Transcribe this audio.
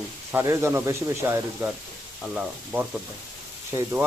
স্যারের যেন বেশি বেশি আয় রোজগার আল্লাহ বরকত দেয়, সেই দোয়া।